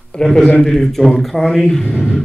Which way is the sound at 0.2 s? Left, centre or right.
Centre.